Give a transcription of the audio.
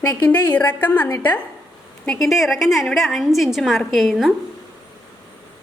നെക്കിന്റെ ഇറക്കം ഞാനിവിടെ 5 inch mark ചെയ്യുന്നു.